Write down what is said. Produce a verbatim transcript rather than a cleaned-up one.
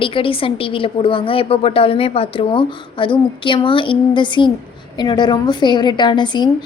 அடிக்கடி சன் டிவியில் போடுவாங்க, எப்போ போட்டாலுமே பார்த்துருவோம். அதுவும் முக்கியமாக இந்த சீன் என்னோடய ரொம்ப ஃபேவரட்டான சீன்.